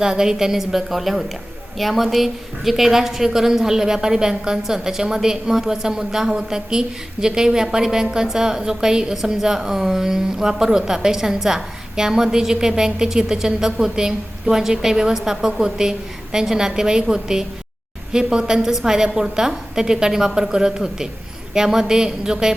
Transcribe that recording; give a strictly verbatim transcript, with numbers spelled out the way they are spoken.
जागाही त्यांनीच बळकावल्या होत्या. यामध्ये जे काही राष्ट्रीयकरण झालं व्यापारी बँकांचं, त्याच्यामध्ये महत्त्वाचा मुद्दा हा होता की जे काही व्यापारी बँकांचा जो काही समजा वापर होता पैशांचा, यामध्ये जे काही बँकेचे हितचिंतक होते किंवा जे काही व्यवस्थापक होते, त्यांचे नातेवाईक होते, हे फक्त त्यांच्याच फायद्यापुरता त्या ठिकाणी वापर करत होते. यामध्ये जो काही.